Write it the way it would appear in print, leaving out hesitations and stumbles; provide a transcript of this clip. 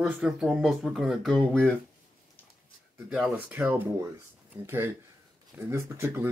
First and foremost, we're going to go with the Dallas Cowboys, okay? In this particular